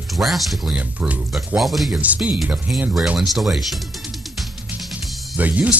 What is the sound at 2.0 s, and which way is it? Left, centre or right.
Speech, centre.